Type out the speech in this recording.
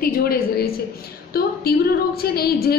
જોડે જ રહે છે. તો તીવ્ર રોગ છે ને એ જે